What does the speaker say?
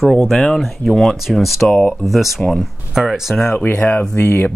Scroll down, you'll want to install this one. All right, so now that we have the